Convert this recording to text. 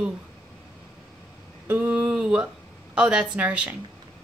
Ooh. Oh, that's nourishing.